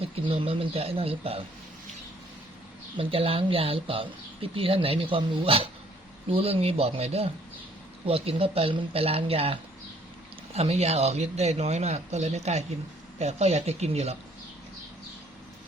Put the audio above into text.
กินนมแล้วมันจะไอ้นั่นหรือเปล่า มันจะล้างยาหรือเปล่า พี่ๆท่านไหนมีความรู้ รู้เรื่องนี้บอกหน่อยเด้อกลัวกินเข้าไปแล้วมันไปล้างยา ทำให้ยาออกฤทธิ์ได้น้อยมาก ก็เลยไม่กล้ากิน แต่ก็อยากจะกินอยู่หรอก